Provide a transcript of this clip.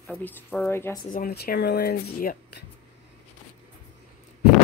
Obi's fur, I guess, is on the camera lens. Yep.